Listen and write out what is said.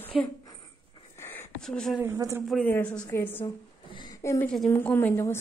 Scusate, mi fa troppo ridere questo scherzo. E mettetemi un commento.